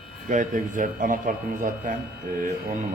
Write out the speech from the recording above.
Gayet de güzel. Anakartımız zaten 10 numara.